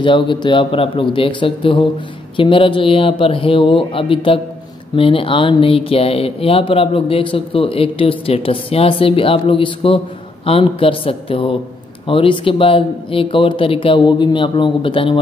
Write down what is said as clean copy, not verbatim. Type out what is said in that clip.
जाओगे तो यहाँ पर आप लोग देख सकते हो कि मेरा जो यहाँ पर है वो अभी तक मैंने ऑन नहीं किया है। यहाँ पर आप लोग देख सकते हो एक्टिव स्टेटस, यहाँ से भी आप लोग इसको ऑन कर सकते हो। और इसके बाद एक और तरीका वो भी मैं आप लोगों को बताने वाला।